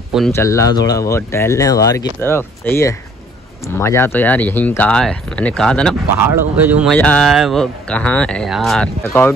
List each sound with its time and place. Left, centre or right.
0.1 s speech: centre